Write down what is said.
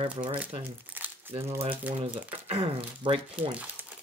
For the right thing. Then the last one is a Breakpoint.